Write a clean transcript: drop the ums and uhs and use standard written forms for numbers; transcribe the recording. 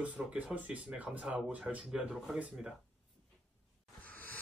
만족스럽게 설 수 있음에 감사하고 잘 준비하도록 하겠습니다.